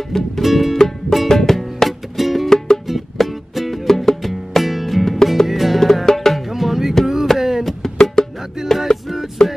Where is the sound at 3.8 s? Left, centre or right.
Centre.